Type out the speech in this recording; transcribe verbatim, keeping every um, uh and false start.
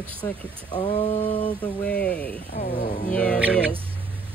Looks like it's all the way. Oh, yeah, it is.